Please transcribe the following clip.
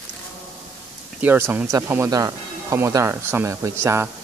第二层在泡沫袋上面会加。